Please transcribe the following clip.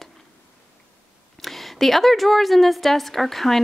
The other drawers in this desk are kind